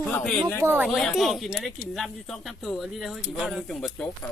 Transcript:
เพลนะ บ่ป้อนนะติ พอกินนะ ได้กินลำอยู่สองสามตัว อันนี้ได้เฮ้ยกินข้าว มึงจึงบ่จก